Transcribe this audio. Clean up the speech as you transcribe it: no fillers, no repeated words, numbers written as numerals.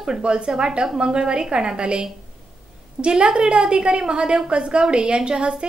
फुटबॉलचे वाटप मंगळवारी करण्यात आले. जिल्हा क्रीडा अधिकारी महादेव कसगावडे यांच्या हस्ते.